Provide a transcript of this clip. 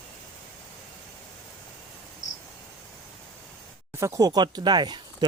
สักครู่ก็จะได้เดิ